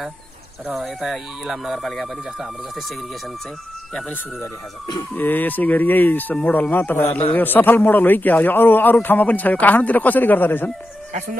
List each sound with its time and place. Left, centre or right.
0.7 s speech: centre
5.1 s a man's voice: left